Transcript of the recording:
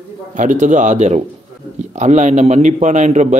அடுத்தது ஆதரவு. அல்லாஹ் என்னை மன்னிப்பானா என்ற.